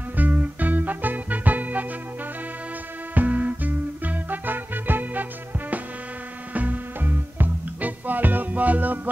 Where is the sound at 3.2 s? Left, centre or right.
Right.